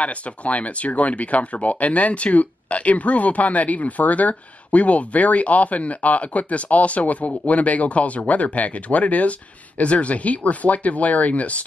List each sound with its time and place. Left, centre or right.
0.0 s speech: left